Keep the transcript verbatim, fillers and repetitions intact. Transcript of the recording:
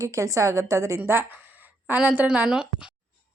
ಕೆಲಸ ಆಗುತ್ತೆ ಅದರಿಂದ. ಆನಂತರ ನಾನು.